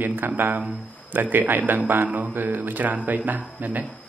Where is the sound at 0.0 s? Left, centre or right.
Right.